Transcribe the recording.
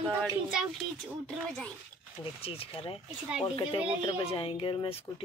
गाड़ी खींचा खींच हूटर बजाएंगे। एक चीज कर रहे हैं और कहते हैं हूटर बजाएंगे और मैं स्कूटी।